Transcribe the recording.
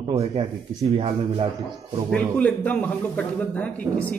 है क्या कि किसी भी हाल में मिलावटी खोरों को? बिल्कुल एकदम हम लोग कटिबद्ध हैं कि किसी